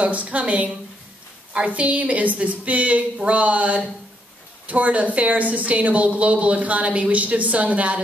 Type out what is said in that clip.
Folks coming. Our theme is this big, broad, toward a fair, sustainable global economy. We should have sung that.